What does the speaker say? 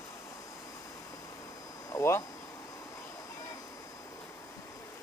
Ава.